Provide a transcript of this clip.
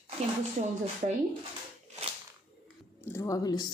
కెంపు స్టోన్స్ వస్తాయి. ధ్రువ పిలుస్తుంది.